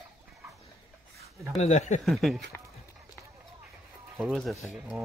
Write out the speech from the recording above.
নাযায়। সৰু আছে চাগে।